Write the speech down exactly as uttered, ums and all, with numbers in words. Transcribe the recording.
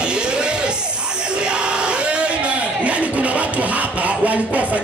Yes. Haleluya. Amen. Yaani kuna watu hapa walikuwa.